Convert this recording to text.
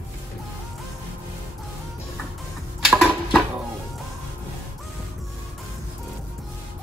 Oh.